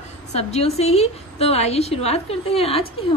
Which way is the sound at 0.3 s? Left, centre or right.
Left.